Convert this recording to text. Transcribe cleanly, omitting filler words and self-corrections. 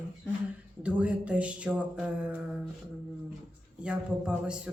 Друге, те, що я попала сюди.